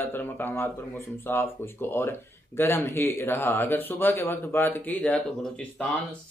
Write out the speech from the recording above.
ज़्यादातर मकामात पर मौसम साफ, खुश्क और गर्म ही रहा। अगर सुबह के वक्त बात की जाए तो बलूचिस्तान,